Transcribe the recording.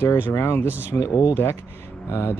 Areas around. This is from the old deck.